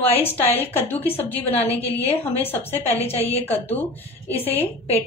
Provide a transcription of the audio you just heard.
हलवाई स्टाइल कद्दू की सब्जी बनाने के लिए हमें सबसे पहले चाहिए कद्दू। इसे पेटे।